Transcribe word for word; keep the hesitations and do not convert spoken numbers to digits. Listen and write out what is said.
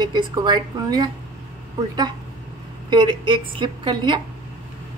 एक इसको वाइट बुन लिया उल्टा, फिर एक स्लिप कर लिया।